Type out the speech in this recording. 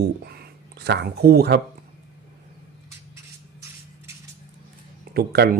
3 คู่ครับ ตัวกัน